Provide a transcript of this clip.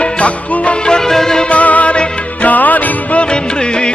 பக்குவம் வந்தது மானே, நான் இன்பம் என்று.